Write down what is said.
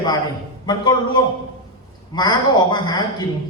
บาดนี่มันก็ร่วง หมาก็ออกมาหากิน